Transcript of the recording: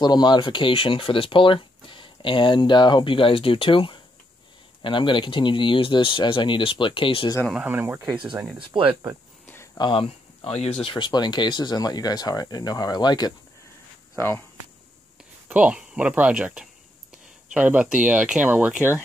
Little modification for this puller, and I hope you guys do too. And I'm going to continue to use this as I need to split cases. I don't know how many more cases I need to split, but I'll use this for splitting cases and let you guys know how I like it. So, cool. What a project. Sorry about the camera work here.